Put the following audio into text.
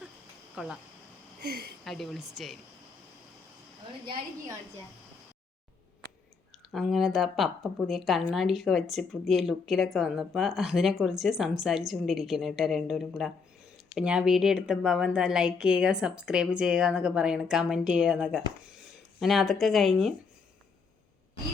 കൊള്ളാം, അടിപൊളി സ്റ്റൈൽ. അങ്ങനെ ദാ പപ്പ പുതിയ കണ്ണാടിയൊക്കെ വെച്ച് പുതിയ ലുക്കിലൊക്കെ വന്നപ്പോൾ അതിനെക്കുറിച്ച് സംസാരിച്ചുകൊണ്ടിരിക്കണം കേട്ടോ രണ്ടുപേരും കൂടെ. അപ്പം ഞാൻ വീഡിയോ എടുത്തപ്പോൾ അവൻ എന്താ ലൈക്ക് ചെയ്യുക, സബ്സ്ക്രൈബ് ചെയ്യുക എന്നൊക്കെ പറയണം, കമൻറ്റ് ചെയ്യുക എന്നൊക്കെ. അങ്ങനെ അതൊക്കെ കഴിഞ്ഞ്.